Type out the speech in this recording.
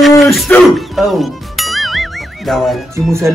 شتو. أو لا ولا تي موسى.